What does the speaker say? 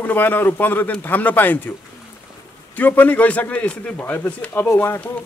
पुग्नु भएन, अरू 15 दिन थाम्न पाइन्थ्यो, त्यो पनि गइसक्ने स्थिति भएपछि अब उहाँको।